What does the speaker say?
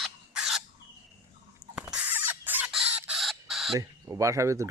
দে, ও বাসার ভিতর।